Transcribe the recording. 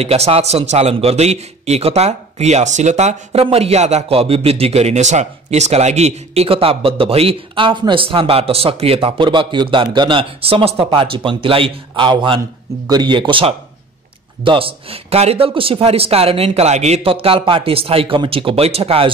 का साथ सञ्चालन गर्दै एकता, क्रियाशीलता र मर्यादाको अभिवृद्धि गरिनेछ। यसका लागि एकताबद्ध भई आफ्नो स्थानबाट सक्रियतापूर्वक योगदान गर्न समस्त पार्टी पंक्तिलाई आह्वान गरिएको छ। 10. कार्यदलको सिफारिस कार्यान्वयनका लागि तत्काल पार्टी स्थायी कमिटिको बैठक आयोजना।